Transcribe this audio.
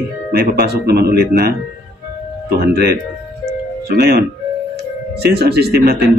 May papasok naman ulit na 200. So ngayon, since ang system natin